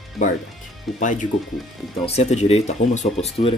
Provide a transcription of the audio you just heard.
Bardock, o pai de Goku. Então senta direito, arruma sua postura.